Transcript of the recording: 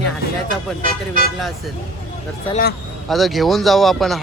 हल्ल्याचा पण काहीतरी वेगळा असेल. तर चला, आता घेऊन जाऊ आपण.